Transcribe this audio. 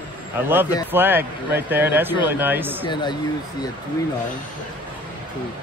I love the flag right there. That's really nice. Again, I use the Arduino to